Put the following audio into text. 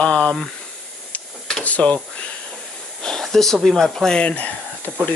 So this will be my plan to put it.